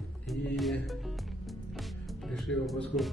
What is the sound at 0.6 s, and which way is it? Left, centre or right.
Music, centre.